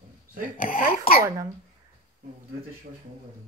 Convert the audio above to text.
С айфоном. В 2008 году.